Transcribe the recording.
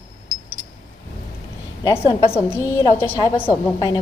และส่วนผสมที่เราจะใช้ผสมลงไปใน